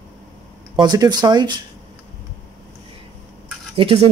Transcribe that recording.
Positive side, it is in